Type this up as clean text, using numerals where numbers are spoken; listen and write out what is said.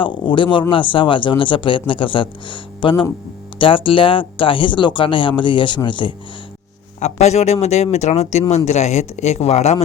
उडी मारून असा वाजवण्याचा प्रयत्न करतात, पण त्यातल्या काहीच लोकांना ह्यामध्ये यश मिळते. आप्पाचीवाडीमध्ये मित्रांनो तीन मंदिरं आहेत. एक वाडा.